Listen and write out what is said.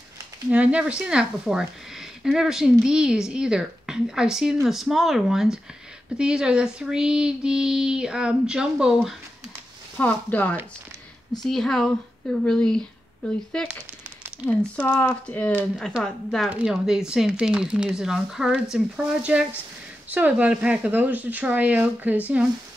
And I've never seen that before. I've never seen these either. I've seen the smaller ones, but these are the 3D jumbo pop dots. See how they're really, really thick and soft. And I thought that, you know, the same thing, you can use it on cards and projects. So I bought a pack of those to try out because, you know,